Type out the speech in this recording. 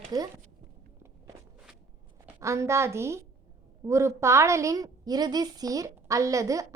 அந்தாதி ஒரு பாடலின் இறுதி சீர் அல்லது